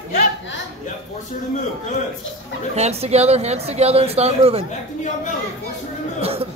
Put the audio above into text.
Yep. Yep, force her to move. Good. Hands together, and start moving. Back to knee on belly. Force her to move.